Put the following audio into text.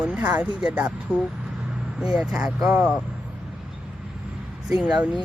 นทางที่จะดับทุกข์ เนี่ยค่ะก็ สิ่งเหล่านี้